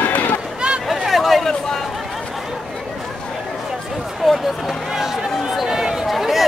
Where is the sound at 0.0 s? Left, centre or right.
Left.